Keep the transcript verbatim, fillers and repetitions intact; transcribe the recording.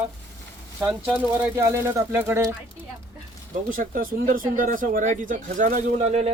छान छान व्हरायटी आलेल्या आहेत आपल्याकडे. बघू शकता, सुंदर सुंदर असं व्हरायटीचा खजाना घेऊन आलेले.